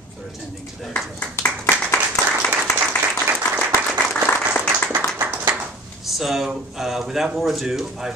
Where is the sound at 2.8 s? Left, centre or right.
Right.